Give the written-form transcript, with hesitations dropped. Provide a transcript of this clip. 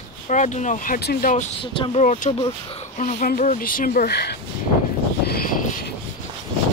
Or I don't know. I think that was September, October, or November, or December.